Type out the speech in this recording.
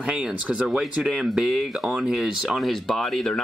Hands, because they're way too damn big on his body. They're not